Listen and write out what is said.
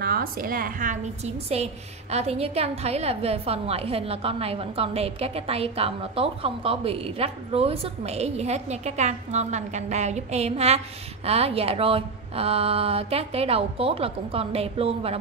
Nó sẽ là 29 cm. Thì như các anh thấy là về phần ngoại hình là con này vẫn còn đẹp, các cái tay cầm nó tốt, không có bị rách rưới sứt mẻ gì hết nha các anh, ngon lành cành đào giúp em ha. Dạ rồi, các cái đầu cốt là cũng còn đẹp luôn và nó.